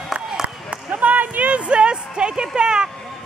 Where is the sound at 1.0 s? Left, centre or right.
Right.